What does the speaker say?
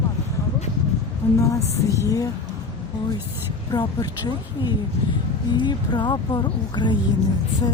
У нас є ось прапор Чехії і прапор України. Це